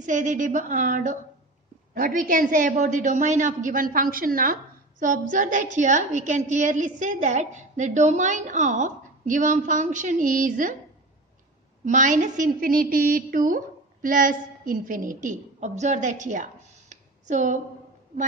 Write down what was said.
Say what we can say about the domain of given function now. So observe that here we can clearly say that the domain of given function is minus infinity to plus infinity. Observe that here. So